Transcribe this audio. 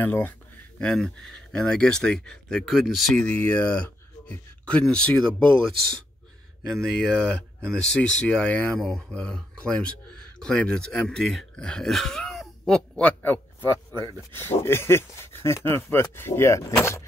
Handle, and I guess they couldn't see the bullets in the CCI ammo. Claims it's empty. Why I bothered. But yeah,